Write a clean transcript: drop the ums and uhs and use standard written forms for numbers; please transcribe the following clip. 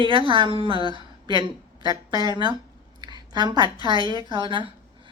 นี่ก็ทำเปลี่ยนดัดแปลงเนาะ ทำผัดไทยให้เขานะ